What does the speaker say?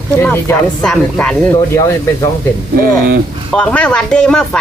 คือมาฝันซ้ำกัน ตัวเดียวเป็นสองเส้น เออ ออกมาวัดเด้มาฝั